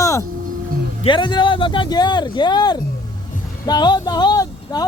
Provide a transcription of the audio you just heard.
ઘેર જ રહેવાય બકા, ઘેર ઘેર. દાહોદ દાહોદ દાહોદ.